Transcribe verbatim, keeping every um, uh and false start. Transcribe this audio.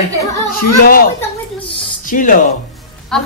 Shilo! Shilo!